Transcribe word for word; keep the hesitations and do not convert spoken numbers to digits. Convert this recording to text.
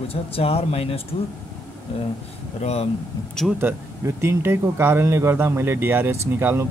छ चार minus two raw to. त यो तिनटैको कारणले गर्दा मैले डिआरएच निकाल्नु।